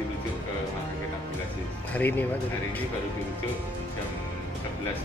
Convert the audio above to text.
Dirujuk ke Rumah Sakit Abdul Aziz. Hari ini, Pak. Hari ini baru dirujuk jam 11.